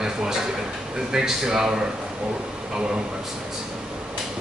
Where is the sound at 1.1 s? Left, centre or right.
Centre.